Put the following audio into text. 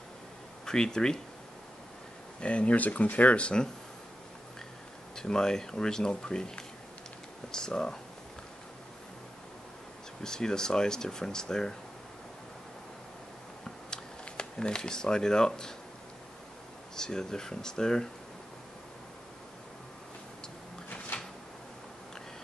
Pre 3, and here's a comparison to my original pre. So you can see the size difference there. And then if you slide it out, see the difference there.